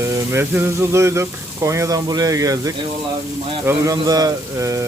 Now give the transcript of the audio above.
Metinizi duyduk. Konya'dan buraya geldik. Eyvallah abim. Ayaklarınıza Ilgın'da.